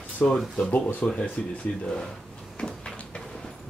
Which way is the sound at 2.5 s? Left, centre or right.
Centre.